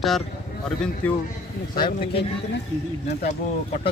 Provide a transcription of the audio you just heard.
Arvind Tiu saheb tikin, nente abu Cuttack.